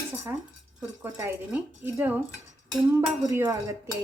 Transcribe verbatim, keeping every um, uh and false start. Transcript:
ಸಹ ಹುರ್ಕೋತಾ ಇದ್ದೀನಿ. ಇದು ತುಂಬ ಹುರಿಯೋ ಅಗತ್ಯ.